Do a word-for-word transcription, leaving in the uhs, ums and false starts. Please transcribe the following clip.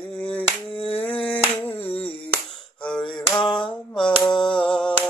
Hare Rama.